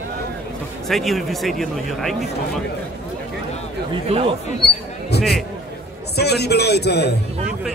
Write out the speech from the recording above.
Wie seid ihr nur hier reingekommen? Wie du? Nee. So, liebe Leute.